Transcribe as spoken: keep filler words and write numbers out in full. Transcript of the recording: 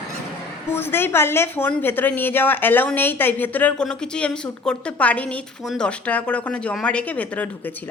বুঝতেই পারলে ফোন ভেতরে নিয়ে যাওয়া অ্যালাউ নেই, তাই ভেতরের কোনো কিছুই আমি শ্যুট করতে পারিনি। ফোন দশ টাকা করে ওখানে জমা রেখে ভেতরে ঢুকেছিলাম।